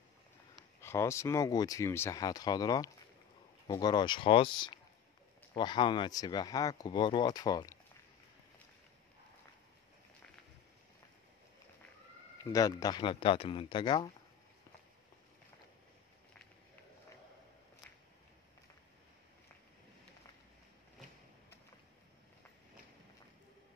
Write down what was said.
خاص، موجود فيه مساحات خضراء وجراج خاص وحمامات سباحة كبار وأطفال. ده الدخلة بتاعة المنتجع.